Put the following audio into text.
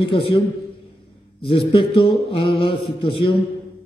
Comunicación respecto a la situación.